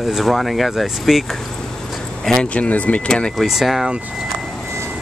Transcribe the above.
Is running as I speak. Engine is mechanically sound.